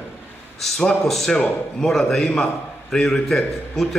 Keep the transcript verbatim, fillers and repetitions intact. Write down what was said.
Svako selo mora da ima prioritet putem.